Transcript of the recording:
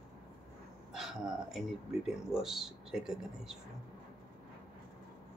Enid Blyton was recognized for.